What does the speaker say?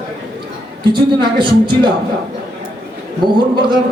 কিছুদিন আগে শুনছিলাম মোহনবাগান।